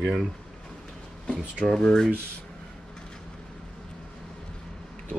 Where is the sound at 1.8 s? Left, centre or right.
Centre.